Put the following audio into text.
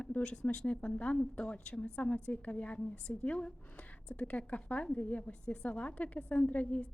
Дуже смачний фондан в Дольче. Ми саме в цій кав'ярні сиділи. Це таке кафе, де є ось ці салатики Сандра їсть.